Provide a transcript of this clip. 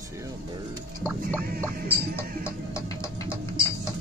Chill, bird.